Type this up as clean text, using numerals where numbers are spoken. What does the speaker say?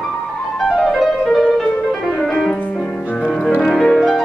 (no speech)